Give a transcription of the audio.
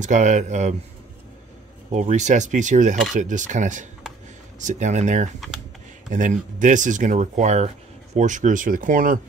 It's got a little recessed piece here that helps it just kind of sit down in there. And then this is going to require 4 screws for the corner.